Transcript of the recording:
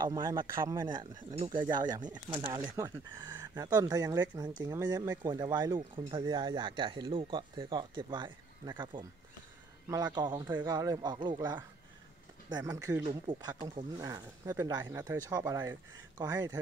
เอาไม้มาค้ำไว้เนี่ยลูกยาวๆอย่างนี้มะนาวเลมอน นะต้นเธอยังเล็กนะจริงๆไม่ควรจะไว้ลูกคุณภรรยาอยากจะเห็นลูกก็เธอก็เก็บไว้นะครับผม มะละกอของเธอก็เริ่มออกลูกแล้ว แต่มันคือหลุมปลูกผักของผมไม่เป็นไรนะเธอชอบอะไรก็ให้เธอ